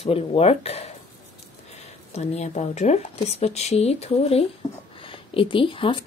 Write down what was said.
Will work. धनियाँ powder, त्यसपछि थोरै यति हाफ।